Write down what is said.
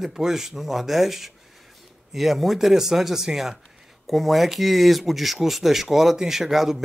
Depois no Nordeste. E é muito interessante assim, como é que o discurso da escola tem chegado.